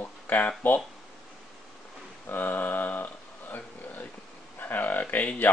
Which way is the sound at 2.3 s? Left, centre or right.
Left.